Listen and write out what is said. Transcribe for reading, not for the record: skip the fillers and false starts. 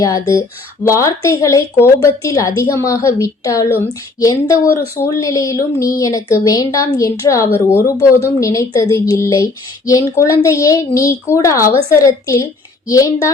வார்த்தைகளை கோபத்தில் அதிகமாக விட்டாலும் எந்த ஒரு சூழ்நிலையிலும் நீ எனக்கு வேண்டாம் என்று அவர் ஒருபோதும் நினைத்தது இல்லை. என் குழந்தையே, நீ கூட அவசரத்தில் ஏன் தான்.